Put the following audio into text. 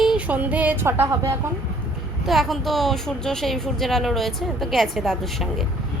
সন্ধে 6টা হবে এখন। তো এখন তো সূর্য, সেই সূর্যের আলো রয়েছে, তো গেছে দাদুর সঙ্গে।